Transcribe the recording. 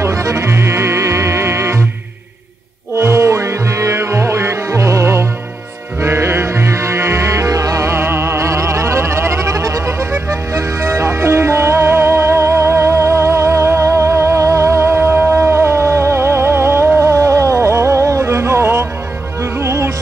Oj, djevojko, spremi vina za umorno.